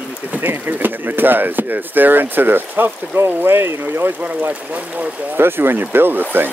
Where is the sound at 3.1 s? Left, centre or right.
Right.